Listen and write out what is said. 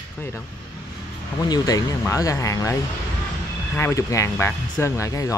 Có gì đâu, không có nhiêu tiền nha, mở ra hàng lại 20-30 ngàn bạc sơn lại cái rồi.